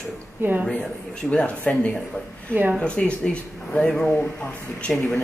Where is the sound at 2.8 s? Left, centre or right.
Centre.